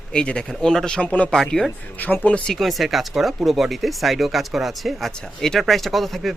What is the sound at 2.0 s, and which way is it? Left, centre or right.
Speech, left.